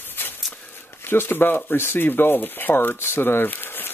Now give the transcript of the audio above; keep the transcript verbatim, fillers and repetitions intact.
Just about received all the parts that I've